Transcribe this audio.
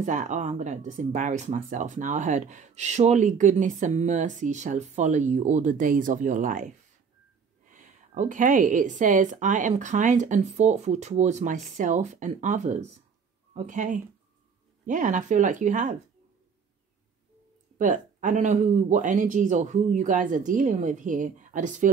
That, oh, I'm going to just embarrass myself now. I heard, surely goodness and mercy shall follow you all the days of your life. Okay, it says, I am kind and thoughtful towards myself and others. Okay. Yeah, and I feel like you have. But I don't know what energies or who you guys are dealing with here. I just feel